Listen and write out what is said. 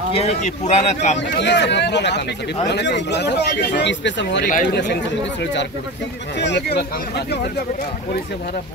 ये है कि पुराना काम है। ये सब पुराना काम है सर, ये पुराना काम पड़ा था। इस पे सब हमारी योजना सैंक्शन हुई थी 4.5 करोड़ की, हमने पूरा काम करा दिया सर। और इसे हमारा।